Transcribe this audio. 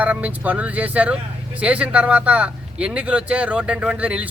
ప్రారంభించి పనులు చేశారు. చేసిన తర్వాత ఎన్నికలు వచ్చే రోడ్డు అటువంటిది నిలిచి.